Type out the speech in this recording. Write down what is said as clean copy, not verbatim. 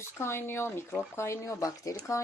Kaynıyor, mikrop kaynıyor, bakteri kaynıyor.